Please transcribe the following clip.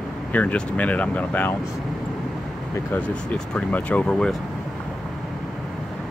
Here in just a minute, I'm going to bounce because it's pretty much over with.